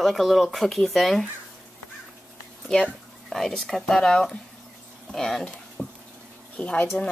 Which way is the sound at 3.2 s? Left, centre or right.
Centre.